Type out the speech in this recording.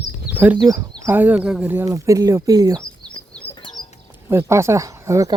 ભરી દો. આ જો કાગળ, હાલો પી લ્યો, પી લ્યો. પછી પાછા હવે.